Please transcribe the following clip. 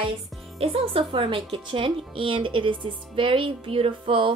It's also for my kitchen, and it is this very beautiful